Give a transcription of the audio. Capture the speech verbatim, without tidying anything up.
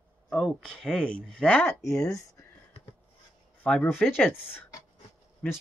Okay, that is Fibro Fidgets.